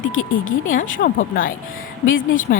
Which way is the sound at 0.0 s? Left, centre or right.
Left.